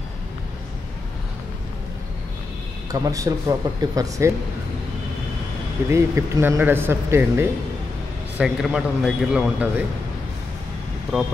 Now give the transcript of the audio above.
Commercial property for sale. ఇది 1500 SFT అండి. శంకరమఠం దగ్గరలో ఉంటుంది. ప్రాపర్టీ.